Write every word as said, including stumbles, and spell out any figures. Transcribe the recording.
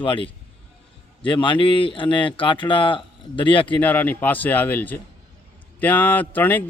વાડી, જે માંડવી અને કાઠડા દરિયા કિનારાની પાસે આવેલ છે, ત્યાં ત્રણેક.